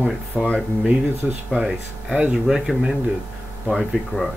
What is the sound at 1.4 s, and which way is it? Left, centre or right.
Speech, centre.